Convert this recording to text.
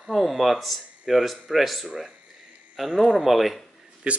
How much there is pressure. And normally this